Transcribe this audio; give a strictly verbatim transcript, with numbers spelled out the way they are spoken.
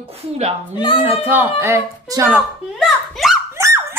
Cou là. Attends, eh, tiens là. Non, non, non.